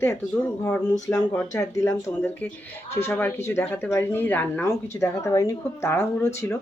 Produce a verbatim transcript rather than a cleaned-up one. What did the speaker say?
এত দূর ঘর মুছলাম, ঘর ঝাড় দিলাম, তোমাদেরকে সেসব আর কিছু দেখাতে পারিনি, রান্নাও কিছু দেখাতে পারিনি, খুব তাড়াহুড়ো ছিল।